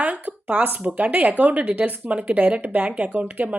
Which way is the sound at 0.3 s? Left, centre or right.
Right.